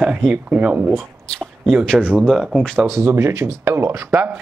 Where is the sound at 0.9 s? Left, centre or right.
Centre.